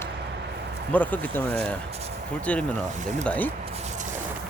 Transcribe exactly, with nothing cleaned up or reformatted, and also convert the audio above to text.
뭐라 컸기 때문에 불 쬐면 안 됩니다.